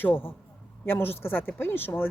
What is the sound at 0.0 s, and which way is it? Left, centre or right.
A woman's voice, left.